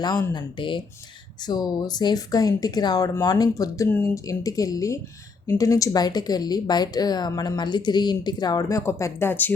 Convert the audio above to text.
ఎలా ఉందంటే, సో సేఫ్గా ఇంటికి రావడం, మార్నింగ్ పొద్దున్న నుంచి ఇంటికి వెళ్ళి, ఇంటి నుంచి బయటకు వెళ్ళి బయట మనం మళ్ళీ తిరిగి ఇంటికి రావడమే ఒక పెద్ద.